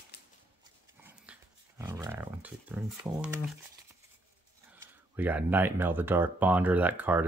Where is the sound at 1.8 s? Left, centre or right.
Centre.